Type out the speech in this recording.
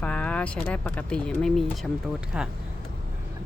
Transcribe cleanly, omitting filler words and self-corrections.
ฟ้าใช้ได้ปกติไม่มีชำรุดค่ะ